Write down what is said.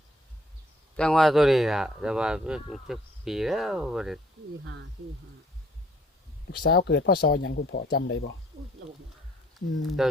จังว่าตัวนี้ล่ะแต่ว่าจักปีแล้วบ่ได้ 45 45 ลูกสาวเกิดพศหยังคุณพ่อจำได้บ่ อุ้ยระบบ อืม